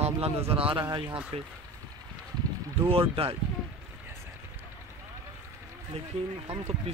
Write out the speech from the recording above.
मामला नज़र आ रहा है यहाँ पे, डू और डाई। लेकिन हम तो।